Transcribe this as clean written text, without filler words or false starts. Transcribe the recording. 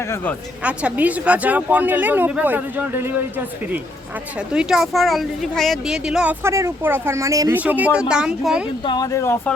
টাকা গজ। আচ্ছা, 20 গজের উপর নিলে 90। তাদের জন্য delivery charge free. আচ্ছা, দুইটা অফার অলরেডি ভাইয়া দিয়ে দিল, অফারের উপর অফার, মানে এমনি থেকেই তো দাম কম। কিন্তু আমাদের অফার।